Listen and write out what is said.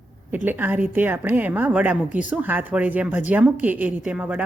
એટલે આ રીતે આપણે એમાં વડા મૂકીશું. હાથ વડે જેમ ભજીયા મૂકીએ એ રીતે એમાં વડા.